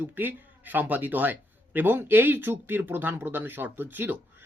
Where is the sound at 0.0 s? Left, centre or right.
Right.